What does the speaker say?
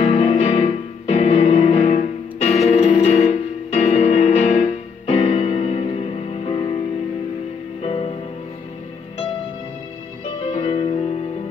(no speech)